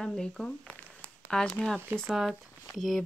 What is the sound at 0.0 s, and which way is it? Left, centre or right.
Speech, centre.